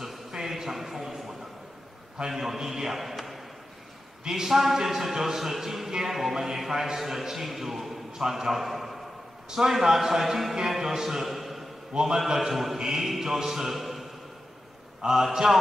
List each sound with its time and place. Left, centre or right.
0.3 s a sound: centre
2.2 s a man's voice: centre
3.2 s a sound: centre
4.3 s a man's voice: centre
11.9 s a man's voice: right
12.4 s a man's voice: centre
15.0 s a man's voice: centre